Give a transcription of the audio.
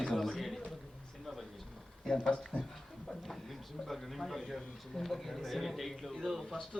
ಏನು ಫಸ್ಟ್? ಇದು ಫಸ್ಟ್.